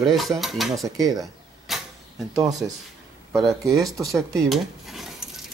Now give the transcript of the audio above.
Regresa y no se queda. Entonces, para que esto se active,